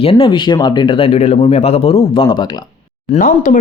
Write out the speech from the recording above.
என்ன விஷயம் அப்படின்றத இந்த வீடியோவில் முழுமையாக பார்க்க போறோம். வாங்க பார்க்கலாம். நாம் தமிழ்.